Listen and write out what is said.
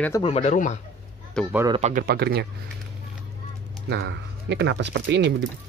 Ini tuh belum ada rumah. Tuh, baru ada pagar-pagarnya. Nah, ini kenapa seperti ini?